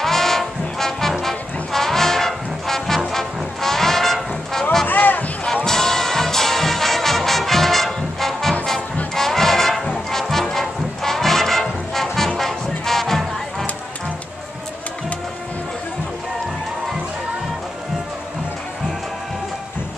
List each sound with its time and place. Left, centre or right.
0.0 s brass instrument: centre
3.1 s music: centre
4.8 s a sound: left
5.7 s music: centre